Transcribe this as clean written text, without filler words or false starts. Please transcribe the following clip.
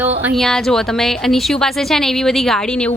તો અહીંયા જુઓ તમે, નિશુ પાસે છે ને એવી બધી ગાડી ને એવું.